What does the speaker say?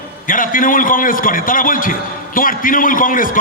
যারা তৃণমূল কংগ্রেস করে তারা বলছে তোমার তৃণমূল কংগ্রেস।